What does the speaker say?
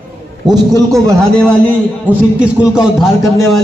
उस कुल को बढ़ाने वाली, उस 21 कुल का उद्धार करने वाली।